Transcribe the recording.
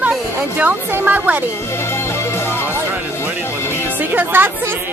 And don't say my wedding. That's right, his wedding when we used Because that's his.